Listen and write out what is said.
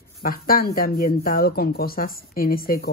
Bastante ambientado con cosas en ese